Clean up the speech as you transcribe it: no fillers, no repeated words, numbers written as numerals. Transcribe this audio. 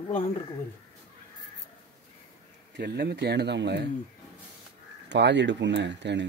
இவ்வளோ இருக்கு பாரு. எல்லாமே தேனு தான்ல. பாதி எடுப்புண்ணே தேனு.